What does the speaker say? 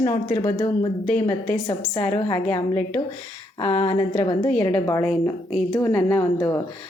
ನೋಡ್ತಿರ್ಬೋದು, ಮುದ್ದೆ ಮತ್ತು ಸೊಪ್ಪು ಹಾಗೆ ಆಮ್ಲೆಟ್ಟು, ನಂತರ ಒಂದು 2 ಬಾಳೆಹಣ್ಣು. ಇದು ನನ್ನ ಒಂದು.